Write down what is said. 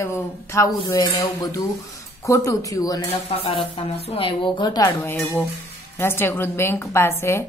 થવું જોઈએ ને એવું બધું ખોટું થયું અને નફાકારકતામાં શું આવ્યો? ઘટાડો આવ્યો. રાષ્ટ્રીયકૃત બેંક પાસે.